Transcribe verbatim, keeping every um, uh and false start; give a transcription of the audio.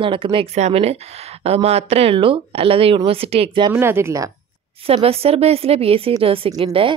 നടക്കുന്ന എക്സാമിന് മാത്രമേ ഉള്ളൂ, അല്ലാതെ യൂണിവേഴ്സിറ്റി എക്സാമിന് അതില്ല. Semester ബേസിലെ B S C നഴ്സിംഗിന്റെ.